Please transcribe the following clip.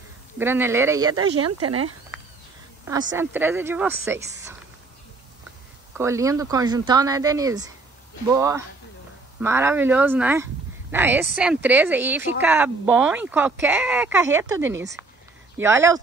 Graneleira aí é da gente, né? A 113 é de vocês. Ficou lindo o conjuntão, né, Denise? Boa. Maravilhoso, né? Não, esse 113 aí fica bom em qualquer carreta, Denise. E olha o